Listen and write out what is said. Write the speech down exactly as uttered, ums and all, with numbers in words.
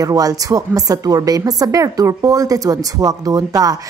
Rual chhuak hmasa tur bei hmasa ber tur pawl te chuan chhuak dawn ta.